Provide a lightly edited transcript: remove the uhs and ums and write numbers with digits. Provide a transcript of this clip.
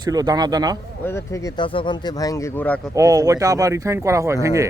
ছিল দানা দানা। ওই যে ঠিকই তা তখন থেকে ভাঙ্গি গুঁড়া করতে। ও, ওইটা আবার রিফাইন করা হয় ভেঙে।